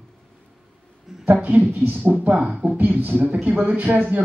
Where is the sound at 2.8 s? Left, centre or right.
Right.